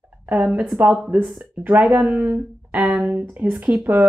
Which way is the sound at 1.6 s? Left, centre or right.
Right.